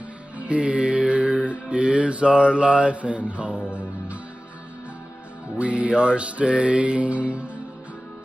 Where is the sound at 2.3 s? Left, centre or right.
Right.